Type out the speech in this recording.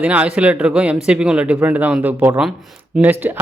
பார்த்தீங்கன்னா ஐசோலேட்டருக்கும் எம்சிபிக்கும் உள்ள டிஃப்ரெண்ட் தான் வந்து போடுறோம். நெக்ஸ்ட்.